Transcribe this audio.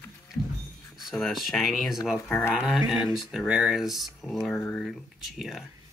So the shiny is Volcarona and the rare is Lugia.